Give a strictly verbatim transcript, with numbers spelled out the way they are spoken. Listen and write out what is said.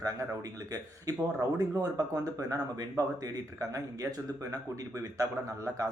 ரவுடிங்களுக்கு. இப்போ ரவுடிங்களும் ஒரு பக்கம் வந்து இப்போ என்ன நம்ம வெண்பாவை தேடிட்டு இருக்காங்க. எங்கேயாச்சும் வந்து இப்போ என்ன கூட்டிட்டு போய் வித்தா கூட நல்லா காசு.